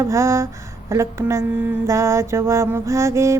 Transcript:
अलकनन्दा च वामभागे।